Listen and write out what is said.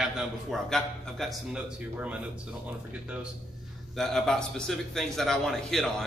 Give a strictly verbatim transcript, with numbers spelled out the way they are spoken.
Have done before. I've got I've got some notes here. Where are my notes? I don't want to forget those. That, about specific things that I want to hit on.